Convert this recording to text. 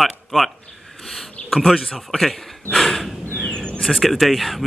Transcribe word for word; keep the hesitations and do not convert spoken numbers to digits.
Right, right. Compose yourself. Okay. So let's get the day moving.